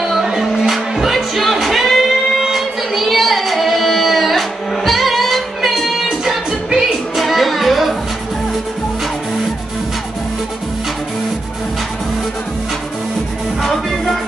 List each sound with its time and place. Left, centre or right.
0.0 s music: centre
2.4 s singing: centre
13.6 s music: centre